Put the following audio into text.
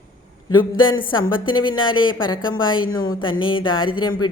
ലുബ്ധൻ സമ്പത്തിന് പിന്നാലെ പരക്കം പായുന്നു, തന്നെ ദാരിദ്ര്യം.